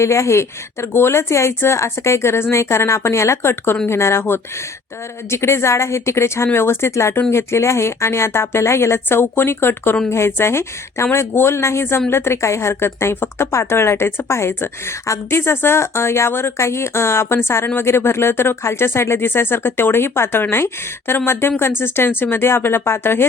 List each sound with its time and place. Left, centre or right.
0.0 s speech: left
15.3 s speech: left